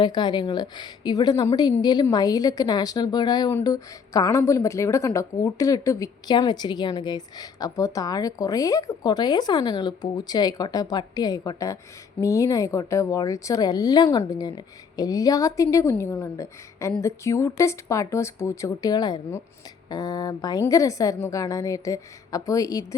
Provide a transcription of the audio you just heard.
കാര്യങ്ങൾ. ഇവിടെ നമ്മുടെ ഇന്ത്യയിൽ മയിലൊക്കെ നാഷണൽ ബേർഡായതുകൊണ്ട് കാണാൻ പോലും പറ്റില്ല. ഇവിടെ കണ്ടോ, കൂട്ടിലിട്ട് വിൽക്കാൻ വെച്ചിരിക്കുകയാണ് ഗൈസ്. അപ്പോൾ താഴെ കുറേ കുറേ സാധനങ്ങൾ, പൂച്ച ആയിക്കോട്ടെ, പട്ടി ആയിക്കോട്ടെ, മീനായിക്കോട്ടെ, വൾച്ചർ എല്ലാം കണ്ടു ഞാൻ. എല്ലാത്തിന്റെ കുഞ്ഞുങ്ങളുണ്ട്. And the cutest part was പൂച്ചക്കുട്ടികളായിരുന്നു. ഭയങ്കര രസമായിരുന്നു കാണാനായിട്ട്. അപ്പോൾ ഇത്.